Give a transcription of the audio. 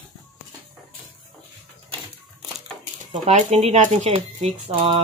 So kahit hindi natin siya i-fix,